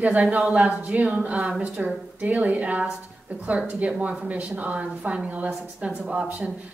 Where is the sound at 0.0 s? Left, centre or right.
Right.